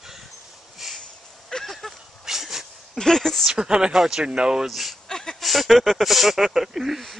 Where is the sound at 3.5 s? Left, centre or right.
Centre.